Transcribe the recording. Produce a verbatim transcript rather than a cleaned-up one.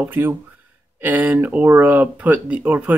Helped you, and or uh, put the or put.